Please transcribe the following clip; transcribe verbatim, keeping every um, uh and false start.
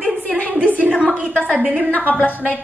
Din sila, hindi sila makita sa dilim, naka-flashlight.